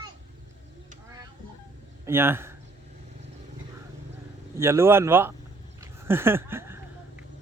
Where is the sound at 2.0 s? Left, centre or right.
Centre.